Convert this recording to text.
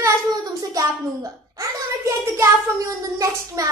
Match में मैं तुमसे cap लूंगा। I'm gonna take the cap from you in the next match.